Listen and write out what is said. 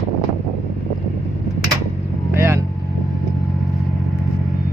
Ayan.